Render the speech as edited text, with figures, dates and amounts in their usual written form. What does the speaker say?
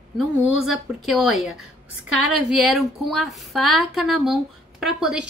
Não usa porque, olha, os caras vieram com a faca na mão pra poder